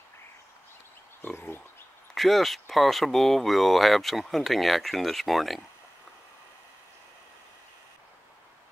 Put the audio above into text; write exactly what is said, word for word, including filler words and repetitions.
Oh, just possible we'll have some hunting action this morning.